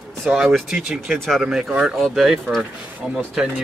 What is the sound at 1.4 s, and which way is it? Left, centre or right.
Speech, centre.